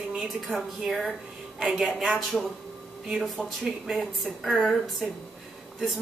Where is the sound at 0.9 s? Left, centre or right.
Centre.